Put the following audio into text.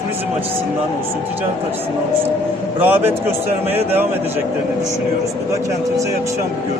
Turizm açısından olsun, ticaret açısından olsun rağbet göstermeye devam edeceklerini düşünüyoruz. Bu da kentimize yakışan bir görüntü.